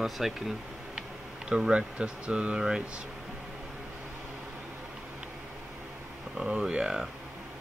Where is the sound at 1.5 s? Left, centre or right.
Centre.